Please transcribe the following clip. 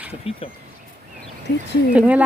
The peacock. ถึงเวลา